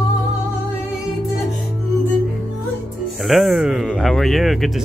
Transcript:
Hello, how are you? Good to